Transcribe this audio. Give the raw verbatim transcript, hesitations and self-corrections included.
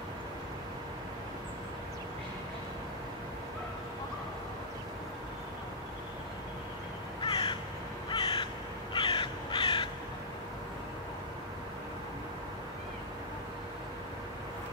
(no speech)